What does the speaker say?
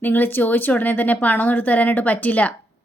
നിങ്ങൾ ചോദിച്ച ഉടനെ തന്നെ പണമൊന്നും എടുത്തു തരാനായിട്ട് പറ്റില്ല.